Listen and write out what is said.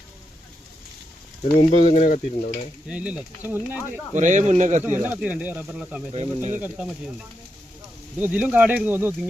ഇതിന് മുമ്പ് ഇങ്ങനെ കത്തിയിട്ടുണ്ടോ അവിടെ? ഇല്ലില്ല, കുറച്ച് മുന്നേ. കുറേ മുന്നേ. കത്തിയിട്ടുണ്ട്. റബ്ബറുള്ള സമയത്ത് പെട്ടെന്ന് കെടുത്താൻ പറ്റിയിട്ടുണ്ട്. ഇത് ഇതിലും കാടായിരുന്നു, ഒന്ന് ഒതുങ്ങി.